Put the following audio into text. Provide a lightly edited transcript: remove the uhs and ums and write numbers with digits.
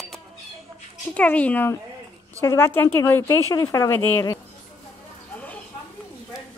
Che carino. Sono arrivati anche noi pesci, vi farò vedere.